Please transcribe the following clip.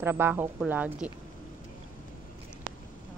Trabaho ko lagi.